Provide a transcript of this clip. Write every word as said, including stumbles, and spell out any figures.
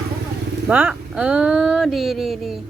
บ่เออ ดีดีดี.